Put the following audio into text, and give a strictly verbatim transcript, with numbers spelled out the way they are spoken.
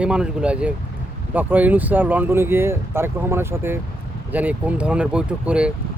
এই মানুষগুলো যে ডক্টর ইউনূস স্যার লন্ডনে গিয়ে তারেক রহমানের সাথে জানি কোন ধরনের বৈঠক করে।